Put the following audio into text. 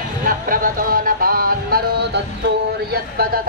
न प्रवतो न पान्मरोतः सूर्यत्वच।